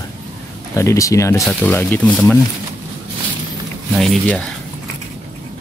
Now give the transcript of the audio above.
Tadi di sini ada satu lagi teman-teman. Nah, ini dia.